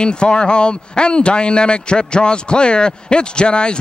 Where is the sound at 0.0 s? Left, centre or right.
Left.